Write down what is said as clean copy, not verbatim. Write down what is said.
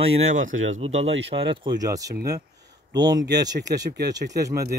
Yine bakacağız. Bu dala işaret koyacağız şimdi. Don gerçekleşip gerçekleşmediğini.